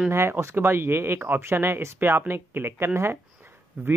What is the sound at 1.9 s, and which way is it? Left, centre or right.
Speech, right.